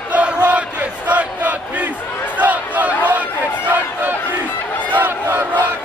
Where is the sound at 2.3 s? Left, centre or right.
Right.